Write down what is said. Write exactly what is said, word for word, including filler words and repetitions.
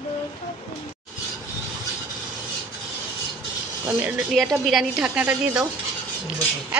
আমি ইয়েটা বিরিয়ানির ঢাকনাটা দিয়ে দাও।